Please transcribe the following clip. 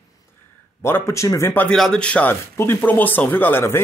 Bora pro time, vem pra virada de chave. Tudo em promoção, viu, galera? Vem.